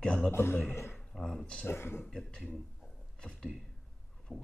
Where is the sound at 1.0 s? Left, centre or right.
Centre.